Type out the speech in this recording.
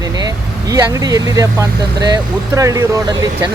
ಈ ಅಂಗಡಿ ಎಲ್ಲಿದೆಯಪ್ಪ ಅಂತಂದರೆ ಉತ್ತರಹಳ್ಳಿ ರೋಡಲ್ಲಿ.